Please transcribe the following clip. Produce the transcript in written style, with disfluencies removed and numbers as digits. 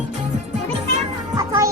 뭐 드릴까요? 저희.